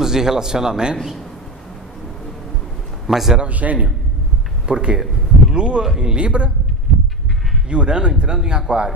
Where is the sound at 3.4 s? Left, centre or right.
Right.